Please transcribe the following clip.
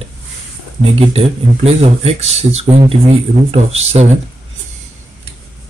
Negative, in place of x it's going to be root of 7.